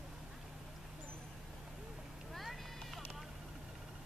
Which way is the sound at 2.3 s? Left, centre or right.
Centre.